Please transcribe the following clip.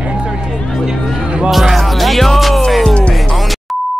Yo!